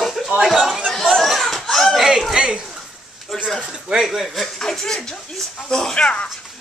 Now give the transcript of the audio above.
Hey, hey. Okay. Wait, wait, wait. I did. Don't use.